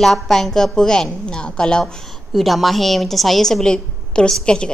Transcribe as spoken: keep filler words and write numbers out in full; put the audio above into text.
lapan ke apa kan. Nah, kalau you dah mahir macam saya, saya boleh terus sketch.